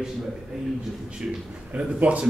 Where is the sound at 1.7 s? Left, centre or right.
Right.